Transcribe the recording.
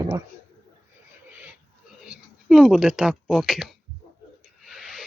Ну, буде так поки.